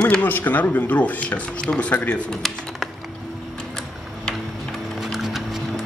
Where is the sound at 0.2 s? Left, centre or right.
Left.